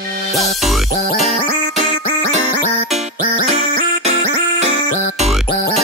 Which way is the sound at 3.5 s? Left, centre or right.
Right.